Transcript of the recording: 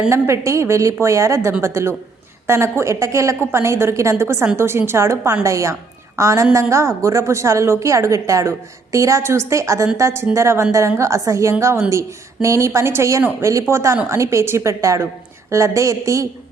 దండం పెట్టి వెళ్ళిపోయారా దంపతులు. తనకు ఎట్టకేలకు పని దొరికినందుకు సంతోషించాడు పాండయ్య. ఆనందంగా గుర్రపుశాలలోకి అడుగెట్టాడు. తీరా చూస్తే అదంతా చిందరవందరంగా అసహ్యంగా ఉంది. నేనీ పని చెయ్యను, వెళ్ళిపోతాను అని పేచీ పెట్టాడు. లద్దె ఎత్తి.